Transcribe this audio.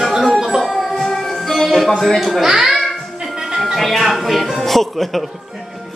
Anu, foto. Depan bewetu kali. Kayak apa ya? Oh, kayak.